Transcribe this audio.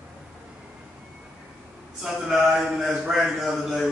Something that I even asked Brady the other day.